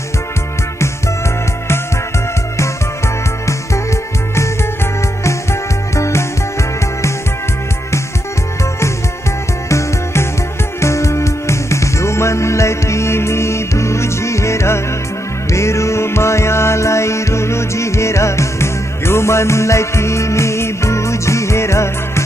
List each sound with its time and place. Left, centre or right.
5.2 s music: left
9.7 s music: left